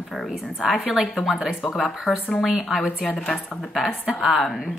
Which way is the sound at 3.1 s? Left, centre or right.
Centre.